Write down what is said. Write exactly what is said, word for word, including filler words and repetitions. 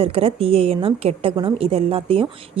இருக்கிற தீய எண்ணம், கெட்ட குணம் இது எல்லாத்தையும்.